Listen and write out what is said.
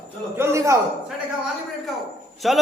জলদি খাও। সেটা খাও, আনলিমিটেড খাও। চলো।